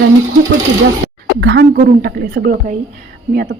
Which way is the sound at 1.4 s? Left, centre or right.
Right.